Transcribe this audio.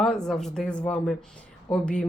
завжди з вами. Обіймаю.